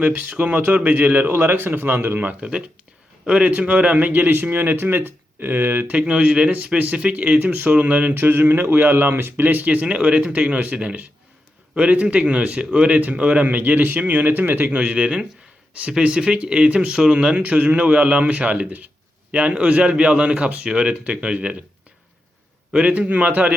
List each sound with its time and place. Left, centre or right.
0.0 s a man's voice: right
2.4 s a man's voice: right
5.9 s a man's voice: right
22.7 s a man's voice: right